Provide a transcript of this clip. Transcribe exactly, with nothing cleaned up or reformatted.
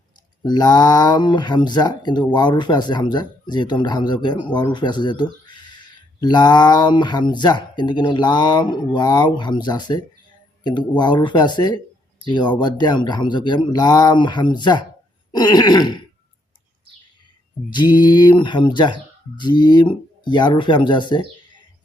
লাম হামজা, কিন্তু ওয়াও রূপে আছে হামজা, যেহেতু আমরা হামজাকে ওয়াও রূপে আছে যেহেতু লাম হামজা, কিন্তু কিন্তু লাম ওয়াও হামজা আছে, কিন্তু ওয়াও রূপে আছে, এই অবাদ দিয়ে আমরা হামজা কইয়াম লাম হামজা। জিম হামজা, জিম ইয়ার রূপে হামজা আছে।